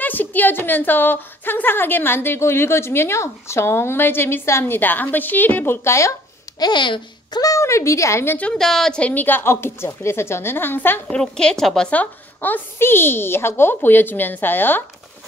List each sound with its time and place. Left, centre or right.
0.0 s a woman's voice: left
5.9 s a woman's voice: left
6.6 s a child's voice: left
7.3 s a sound: left
7.6 s a woman's voice: left
8.5 s a woman's voice: centre
9.0 s a woman's voice: left
11.1 s a woman's voice: centre
11.9 s speech: left